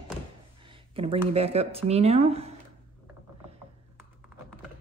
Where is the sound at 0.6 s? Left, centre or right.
Centre.